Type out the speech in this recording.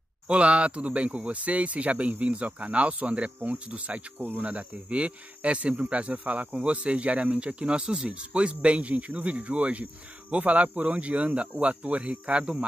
Olá, tudo bem com vocês? Sejam bem-vindos ao canal, sou André Pontes do site Coluna da TV. É sempre um prazer falar com vocês diariamente aqui em nossos vídeos. Pois bem, gente, no vídeo de hoje vou falar por onde anda o ator Ricardo.